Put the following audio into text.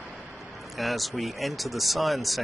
As we enter the science